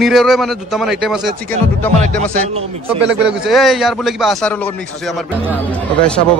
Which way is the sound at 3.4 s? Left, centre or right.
Centre.